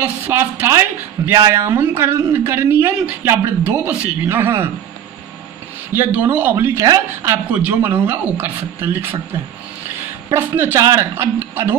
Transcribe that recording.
स्वास्थ्याय व्यायामं करणीयम या वृद्धोपसेविनः। ये दोनों ऑब्लिक है, आपको जो मन होगा वो कर सकते हैं, लिख सकते हैं। प्रश्न 4, अधो।